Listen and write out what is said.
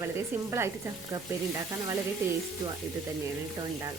വളരെ സിമ്പിളായിട്ട് ചക്കപ്പേരി ഉണ്ടാക്കാൻ വളരെ ടേസ്റ്റും ഇത് തന്നെയാണ് കേട്ടോ.